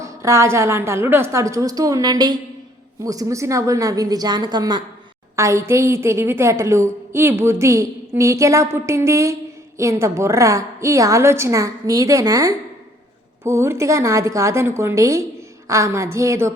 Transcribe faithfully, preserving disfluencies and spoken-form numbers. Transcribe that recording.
రాజా లాంటి అల్లుడు వస్తాడు, చూస్తూ ఉండండి. ముసిముసి నవ్వులు నవ్వింది జానకమ్మ. అయితే ఈ తెలివితేటలు, ఈ బుద్ధి నీకెలా పుట్టింది? ఇంత బుర్ర, ఈ ఆలోచన నీదేనా? పూర్తిగా నాది కాదనుకోండి. ఆ మధ్య ఏదో